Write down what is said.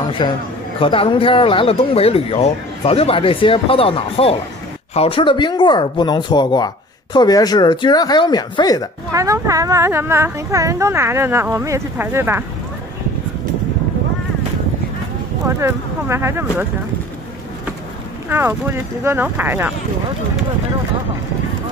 身，可大冬天来了东北旅游，早就把这些抛到脑后了。好吃的冰棍儿不能错过，特别是居然还有免费的。还能排吗？咱们？你看人都拿着呢，我们也去排队吧。哇，这后面还这么多箱，那我估计徐哥能排上。